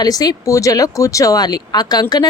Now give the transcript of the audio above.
కలిసి పూజలో కూర్చోవాలి. ఆ కంకణ.